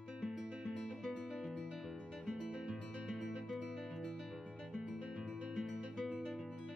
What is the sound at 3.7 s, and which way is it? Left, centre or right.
Music, centre.